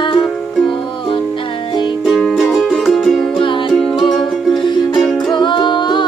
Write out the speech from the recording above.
Hapon ay tinuturuan mo ako.